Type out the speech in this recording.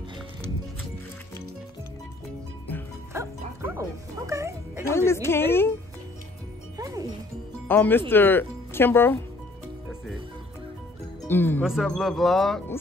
Oh, okay. Hey, Miss King. Hey. Mr. Kimbrough. That's it. What's up, little vlog?